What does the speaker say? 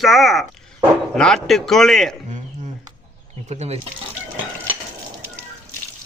நாட்டுக்கோழி. இப்படி.